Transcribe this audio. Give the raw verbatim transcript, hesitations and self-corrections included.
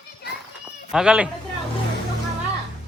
હા, કાલે.